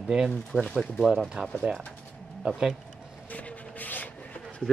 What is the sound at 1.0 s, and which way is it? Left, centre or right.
Speech, centre.